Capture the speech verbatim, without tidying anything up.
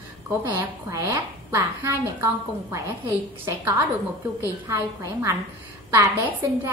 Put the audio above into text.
Của mẹ khỏe và hai mẹ con cùng khỏe thì sẽ có được một chu kỳ thai khỏe mạnh và bé sinh ra.